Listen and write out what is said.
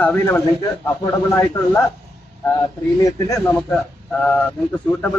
Available. നിങ്ങൾക്ക് affordable ആയിട്ടുള്ള പ്രീമിയത്തിൽ നമുക്ക് നിങ്ങൾക്ക് സൂട്ടബിൾ.